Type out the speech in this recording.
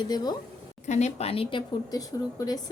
দেব। এখানে পানিটা ফুটতে শুরু করেছে।